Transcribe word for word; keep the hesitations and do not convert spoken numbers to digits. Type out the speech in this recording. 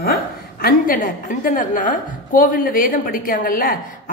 அந்தணர், அந்தணர்னா கோவில்ல வேதம் படிக்காங்கல்ல.